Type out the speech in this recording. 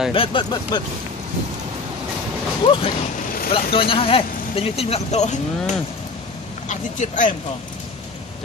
បិទបិទបិទបិទអូយប្លាក់តញ៉ាហេដេញវាទិញប្លាក់ម៉ូតូអាទីជាតិផ្អែមផង។